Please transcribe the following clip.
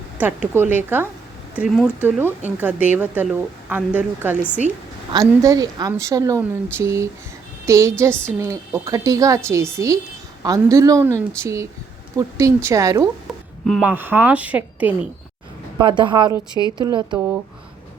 తట్టుకోలేక త్రిమూర్తులు ఇంకా దేవతలు అందరూ కలిసి అందరి అంశంలో నుంచి తేజస్సుని ఒకటిగా చేసి అందులో నుంచి పుట్టించారు మహాశక్తిని. 16 చేతులతో.